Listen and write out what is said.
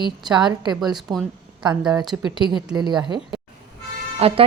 4 tablespoon तांदळाची पिठी घेतलेली आहे. आता.